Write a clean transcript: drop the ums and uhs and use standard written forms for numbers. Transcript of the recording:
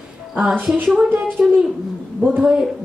সেই সময়টা অ্যাকচুয়ালি বোধহয়।